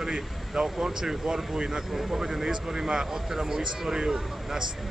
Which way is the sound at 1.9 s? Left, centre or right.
Centre.